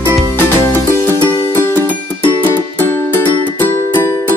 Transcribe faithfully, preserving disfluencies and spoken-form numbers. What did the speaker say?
(no speech)